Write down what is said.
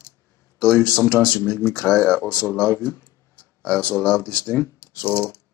Though sometimes you make me cry, I also love you. I also love this thing. So.